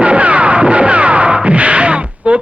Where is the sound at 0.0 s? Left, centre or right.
Right.